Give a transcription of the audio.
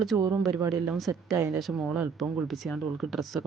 ചോറും പരിപാടിയെല്ലാം സെറ്റായതിന് ശേഷം മോളെ എളുപ്പം കുളിപ്പിച്ചാണ്ട് ഓൾക്ക് ഡ്രസ്സൊക്കെ.